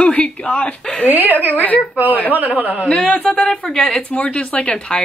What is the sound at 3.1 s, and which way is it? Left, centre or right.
Speech, left.